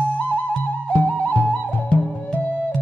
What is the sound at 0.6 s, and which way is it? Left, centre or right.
Music, left.